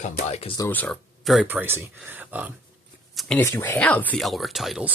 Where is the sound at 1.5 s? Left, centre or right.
Right.